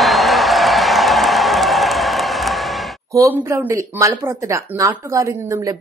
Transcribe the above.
Home ഗ്രൌണ്ടിൽ മലപ്പുറത്തിന് നാട്ടുകാരിൽ നിന്നും.